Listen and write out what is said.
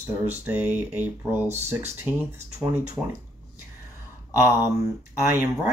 Thursday, April 16th, 2020. I am